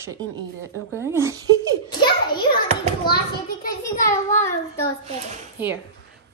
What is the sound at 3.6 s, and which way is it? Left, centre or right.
Speech, left.